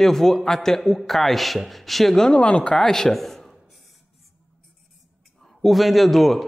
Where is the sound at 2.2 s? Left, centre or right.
Left.